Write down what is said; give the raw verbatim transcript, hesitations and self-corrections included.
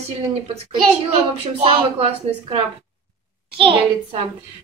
Сильно не подскочила. В общем, самый классный скраб для лица.